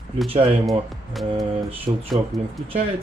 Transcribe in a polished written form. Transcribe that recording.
Включаємо щелчок, він включається.